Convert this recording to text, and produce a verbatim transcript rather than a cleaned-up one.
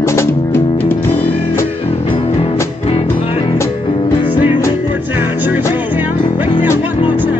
All right. See you one more time. Should we break it down? Break it down one more time.